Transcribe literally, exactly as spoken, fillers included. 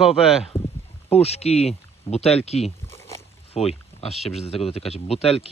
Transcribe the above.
Puszki, butelki. Fuj, aż się brzydzę tego dotykać. Butelki.